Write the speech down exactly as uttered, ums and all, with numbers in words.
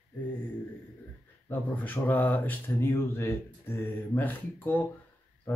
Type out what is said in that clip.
Eh, la profesora Esteniu de, de México, la